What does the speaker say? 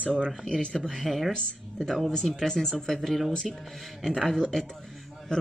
Or irritable hairs that are always in presence of every rosehip, and I will add.